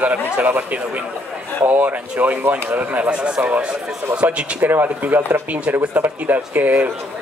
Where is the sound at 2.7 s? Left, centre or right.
Right.